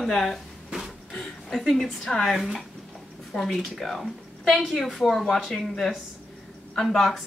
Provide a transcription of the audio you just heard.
That I think it's time for me to go. Thank you for watching this unboxing.